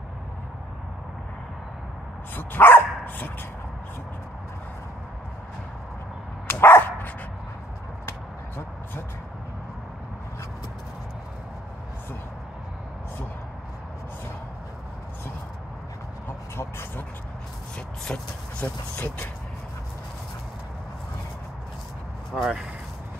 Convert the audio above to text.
Sit, sit, sit. Sit, sit. So, so, so, so. Hop, hop, sit, sit, sit, sit, sit. All right.